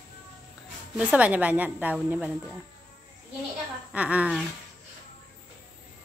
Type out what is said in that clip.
Nggak usah banyak-banyak daunnya nanti. Gini aja, Kak. Ah.